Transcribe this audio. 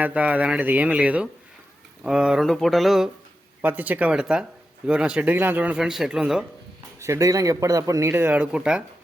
అనేది ఏమీ లేదు. 2 పూటలు పత్తి చెక్క పెడతా. ఇగో నా షెడ్ గిలా చూడండి ఫ్రెండ్స్ ఎట్లుందో. షెడ్ గిలా ఎప్పటికప్పుడు నీట్గా కడుక్కుంటా.